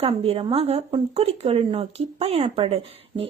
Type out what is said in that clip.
கம்பீரமாக உன் குறிக்கோளை நோக்கி பயணப்படு. நீ.